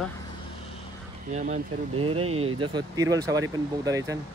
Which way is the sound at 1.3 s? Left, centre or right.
Right.